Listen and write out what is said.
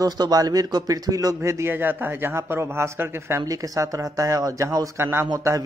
दोस्तों बालवीर को पृथ्वी लोक भेज दिया जाता है, जहां पर वह भास्कर के फैमिली के साथ रहता है और जहां उसका नाम होता है।